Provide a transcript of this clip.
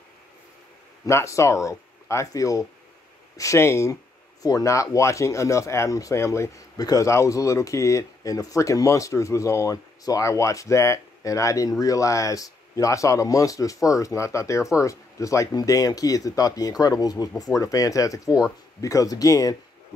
Not sorrow. I feel shame for not watching enough Addams Family because I was a little kid and the freaking Munsters was on. So I watched that and I didn't realize, you know, I saw the Munsters first and I thought they were first, just like them damn kids that thought the Incredibles was before the Fantastic Four. Because again,